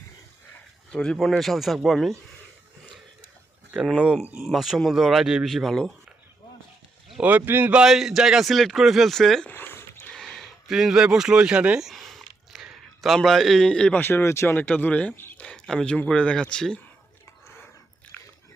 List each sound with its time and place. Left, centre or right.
0.9 s speech: centre
3.9 s speech: centre
4.4 s speech: centre
7.2 s speech: right
7.7 s speech: centre
9.5 s dog: left
10.1 s a sound: centre
13.1 s speech: centre
13.9 s speech: left
14.5 s speech: left
15.1 s a sound: left
15.4 s a sound: centre
16.1 s speech: centre
18.1 s biting: centre